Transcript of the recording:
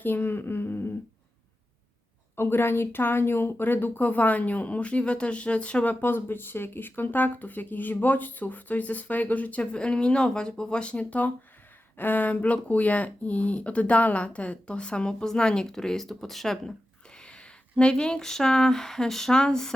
Ograniczaniu, redukowaniu. Możliwe też, że trzeba pozbyć się jakichś kontaktów, jakichś bodźców, coś ze swojego życia wyeliminować, bo właśnie to blokuje i oddala to samopoznanie, które jest tu potrzebne. Największa szansa.